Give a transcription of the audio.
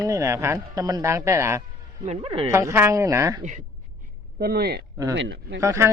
นี่นะพัน ถ้ามันดังแต่ละ แม่นบ่ ข้างๆ นี่นะ ก็น้อยอะ แม่นอะ แม่น ข้างๆ